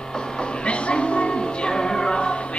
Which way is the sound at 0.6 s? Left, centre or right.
Left.